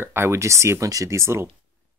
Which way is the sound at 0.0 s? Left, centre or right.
Right.